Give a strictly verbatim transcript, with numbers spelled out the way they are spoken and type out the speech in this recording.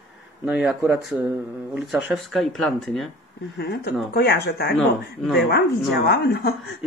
No i akurat y, ulica Szewska i Planty, nie? Mhm, to No. kojarzę, tak? No, Bo no, byłam, widziałam, no.